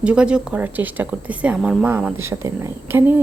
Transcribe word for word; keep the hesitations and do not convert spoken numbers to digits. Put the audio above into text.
যোগাযোগ করার চেষ্টা করতেছি, আমার মা আমাদের সাথে নাই। Can you?